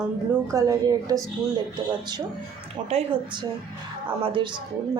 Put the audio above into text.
Blue কালারের একটা school দেখতে পাচ্ছ, ওটাই হচ্ছে আমাদের স্কুল।